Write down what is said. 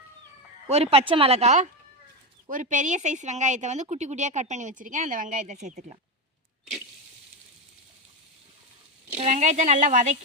ஒரு பச்சை மிளகா, ஒரு பெரிய சைஸ் வெங்காயத்தை வந்து குட்டி குட்டியாக கட் பண்ணி வச்சுருக்கேன். அந்த வெங்காயத்தை சேர்த்துக்கலாம். இப்போ வெங்காயத்தை நல்லா வதக்கி.